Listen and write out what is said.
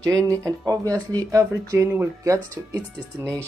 Journey, and obviously every journey will get to its destination.